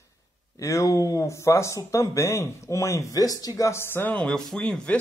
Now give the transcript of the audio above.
Eu faço também uma investigação. Eu fui